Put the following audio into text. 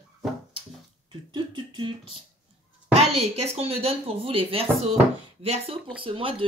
Tout, tout, tout, tout. Allez, qu'est-ce qu'on me donne pour vous les Verseaux? Verseaux pour ce mois de